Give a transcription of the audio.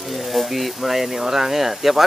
Hobi melayani orang ya. Tiap hari.